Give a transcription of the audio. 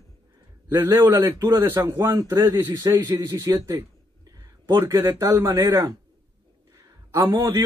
Les leo la lectura de San Juan 3, 16 y 17. Porque de tal manera amó Dios.